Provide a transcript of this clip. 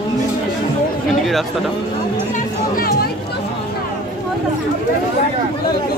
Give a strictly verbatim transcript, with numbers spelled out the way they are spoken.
এদিকে রাস্তাটা।